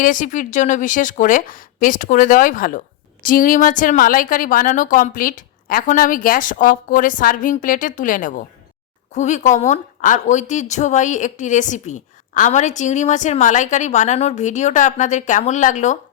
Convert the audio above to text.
রেসিপির জন্য বিশেষ করে পেস্ট করে দেওয়াই ভালো। চিংড়ি মাছের মালাইকারি বানানো কমপ্লিট। এখন আমি গ্যাস অফ করে সার্ভিং প্লেটে তুলে নেব। খুবই কমন আর ঐতিহ্যবাহী একটি রেসিপি। আমার এই চিংড়ি মাছের মালাইকারি বানানোর ভিডিওটা আপনাদের কেমন লাগলো?